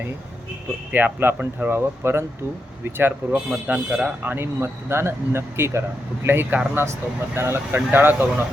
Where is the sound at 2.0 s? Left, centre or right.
Right.